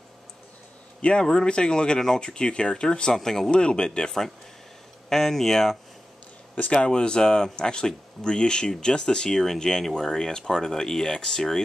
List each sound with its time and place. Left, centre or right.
1.0 s speech: centre
5.1 s speech: centre